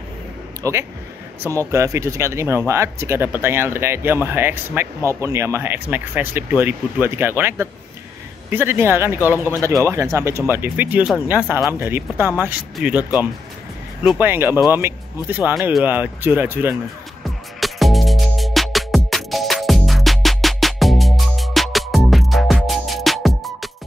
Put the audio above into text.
Oke, semoga video singkat ini bermanfaat. Jika ada pertanyaan terkait Yamaha X-Max maupun Yamaha X-Max Facelift 2023 Connected, bisa ditinggalkan di kolom komentar di bawah. Dan sampai jumpa di video selanjutnya. Salam dari pertamaxstudio.com. Lupa ya nggak bawa mic, mesti suaranya ya ajur-ajuran.